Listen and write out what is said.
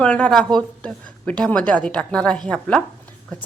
मळणार आहोत. पिठामध्ये आधी टाकणार आहे आपला कच्चा.